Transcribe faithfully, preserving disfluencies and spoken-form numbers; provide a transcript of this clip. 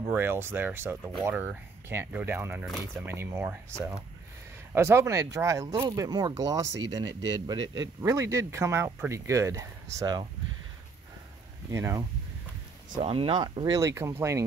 Rails there so the water can't go down underneath them anymore. So I was hoping it'd dry a little bit more glossy than it did, but it, it really did come out pretty good. So, you know, so I'm not really complaining.